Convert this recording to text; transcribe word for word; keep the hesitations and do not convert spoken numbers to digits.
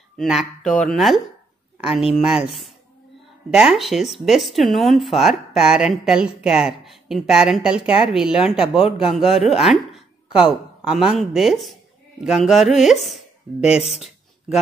Nocturnal animals. Dash is best known for parental care. In parental care, we learnt about kangaroo and cow. Among this, kangaroo is best.